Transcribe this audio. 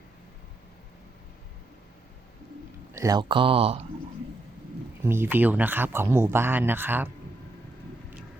แล้วก็ มีวิวนะครับของหมู่บ้านนะครับ